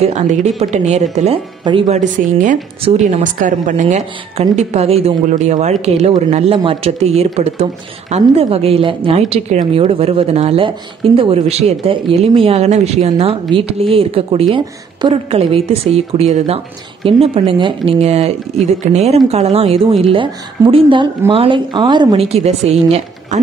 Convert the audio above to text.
அந்த இடைப்பட்ட நேரத்தில் வழிபாடு செய்யுங்க, சூரிய நமஸ்காரம் பண்ணுங்க. கண்டிப்பாக இது உங்களுடைய வாழ்க்கையில் ஒரு நல்ல மாற்றத்தை ஏற்படுத்தும். அந்த வகையில் ஞாயிற்றுக்கிழமையோடு வருவதனால இந்த ஒரு விஷயத்தை எளிமையான விஷயம்தான், வீட்டிலேயே இருக்கக்கூடிய பொருட்களை வைத்து செய்யக்கூடியது தான். என்ன பண்ணுங்க, நீங்கள் இதுக்கு நேரம் காலம்லாம் எதுவும் இல்லை, முடிந்தால் மாலை 6 மணிக்கு இதை செய்யுங்க.